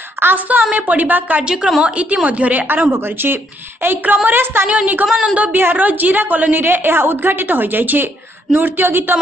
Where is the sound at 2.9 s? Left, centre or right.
Right.